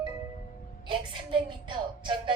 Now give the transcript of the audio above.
약 300m 전방.